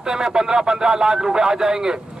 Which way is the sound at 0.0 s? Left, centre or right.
Centre.